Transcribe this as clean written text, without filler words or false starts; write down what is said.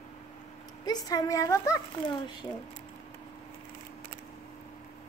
This time we have a black little shoe.